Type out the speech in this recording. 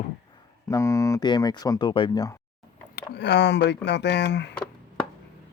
ng TMX 125 nyo. Ayan, balik natin.